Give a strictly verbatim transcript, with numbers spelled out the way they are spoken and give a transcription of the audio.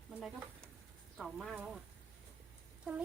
บันไดก็เก่ามากแล้วอ่ะ ยังไม่